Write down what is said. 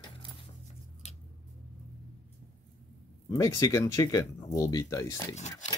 Mexican chicken will be tasting.